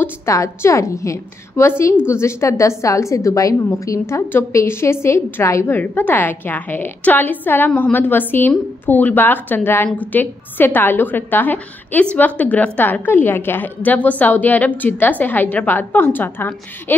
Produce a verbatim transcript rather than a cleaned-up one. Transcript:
पूछताछ जारी है। वसीम गुज़िश्ता दस साल से दुबई में मुकीम था, जो पेशे से ड्राइवर बताया गया है। चालीस साल मोहम्मद वसीम फूलबाग चंद्रायन गुट्टे से ताल्लुक़ रखता है। इस वक्त गिरफ्तार कर लिया गया है जब वो सऊदी अरब जिद्दा से हैदराबाद पहुंचा था।